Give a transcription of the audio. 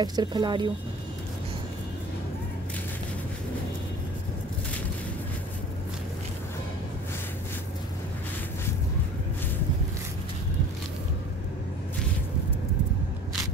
अक्सर फैला रही हूँ।